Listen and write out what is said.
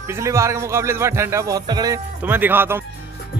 पिछली बार के मुकाबले इस बार ठंड है बहुत तगड़े, तो मैं दिखाता हूँ।